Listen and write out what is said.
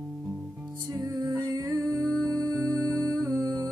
To you.